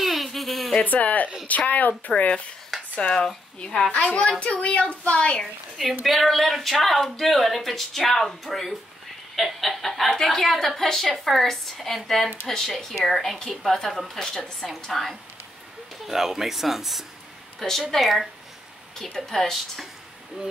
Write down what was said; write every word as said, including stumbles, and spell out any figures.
It's a child-proof, so you have to... I want to wield fire. You better let a child do it if it's child-proof. I think you have to push it first and then push it here and keep both of them pushed at the same time. That will make sense. Push it there. Keep it pushed.